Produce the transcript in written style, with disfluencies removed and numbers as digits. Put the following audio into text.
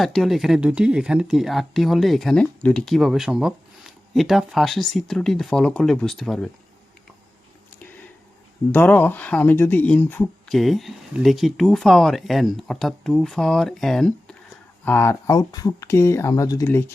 4টি হলে এখানে দুটি, এখানে 8টি হলে এখানে দুটি। কিভাবে সম্ভব? এটা ফাঁসের চিত্রটি ফলো করলে বুঝতে পারবে। ধরো আমি যদি ইনপুটকে লিখি 2 পাওয়ার এন, অর্থাৎ 2 পাওয়ার এন, আর আউটপুটকে আমরা যদি লিখি।